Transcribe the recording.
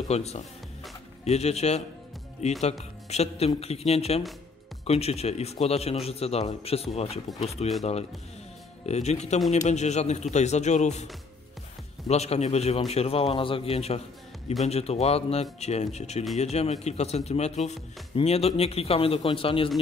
Końca. Jedziecie i tak przed tym kliknięciem kończycie i wkładacie nożyce dalej, przesuwacie po prostu je dalej. Dzięki temu nie będzie żadnych tutaj zadziorów, blaszka nie będzie Wam się rwała na zagięciach i będzie to ładne cięcie, czyli jedziemy kilka centymetrów, nie klikamy do końca, nie.